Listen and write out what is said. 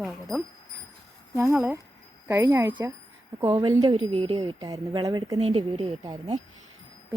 സ്വാഗതം. ഞങ്ങൾ കഴിഞ്ഞ ആഴ്ച കോവലിന്റെ ഒരു വീഡിയോ ഇട്ടായിരുന്നു, വിളവെടുക്കുന്നതിന്റെ വീഡിയോ ഇട്ടായിരുന്നേ.